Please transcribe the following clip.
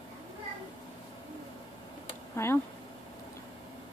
Phải không?